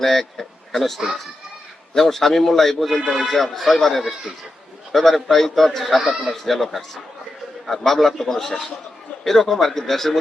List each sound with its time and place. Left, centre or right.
0.0 s a man's voice: centre
0.7 s a man's voice: centre
2.0 s a man's voice: centre